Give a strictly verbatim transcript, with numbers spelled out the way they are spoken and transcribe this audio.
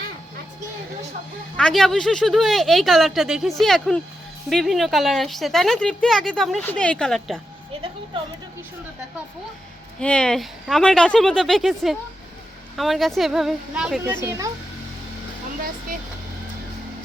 আগে অবশ্য শুধু এ- এই কালারটা দেখেছি, এখন বিভিন্ন কালার আসছে, তাই না তৃপ্তি? আগে তো আমরা শুধু এই কালারটা। এই দেখো টমেটো কি সুন্দর, দেখো আপু। হ্যাঁ, আমার গাছের মতো পেকেছে, আমার কাছে এভাবে পেকেছে। লালগুলো নিয়ে নাও। আমরা আজকে।